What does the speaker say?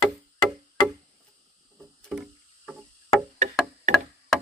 (no speech)